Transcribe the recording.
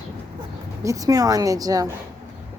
Gitmiyor anneciğim.